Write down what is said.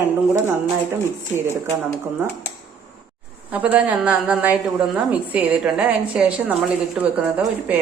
രണ്ടും കൂടെ നന്നായിട്ട് മിക്സ് ചെയ്തെടുക്കാം നമുക്കൊന്ന്. അപ്പോൾ ഇതാ ഞാൻ നന്നായിട്ട് ഇവിടെ ഒന്ന് മിക്സ് ചെയ്തിട്ടുണ്ട്. അതിന് ശേഷം നമ്മൾ ഇതിട്ട് വെക്കുന്നത് ഒരു